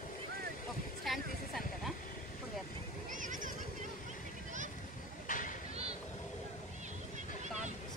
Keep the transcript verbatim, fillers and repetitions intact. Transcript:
Okay, stand తీసేసాను కదా, ఇప్పుడు వేద్దాం. కాలు.